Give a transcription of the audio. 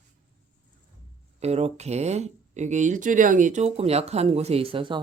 이렇게 이게 일조량이 조금 약한 곳에 있어서.